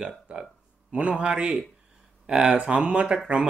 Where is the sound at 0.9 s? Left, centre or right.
Right.